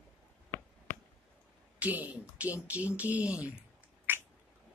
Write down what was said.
King, king, king, king.